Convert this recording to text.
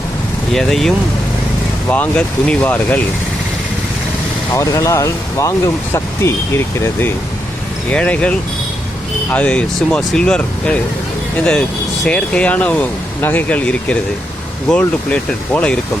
எதையும் வாங்க துணிவார்கள். அவர்களால் வாங்கும் சக்தி இருக்கிறது. ஏழைகள் அது சும்மா சில்வர் இந்த செயற்கையான நகைகள் இருக்கிறது, கோல்டு பிளேட்டட் போல இருக்கும்.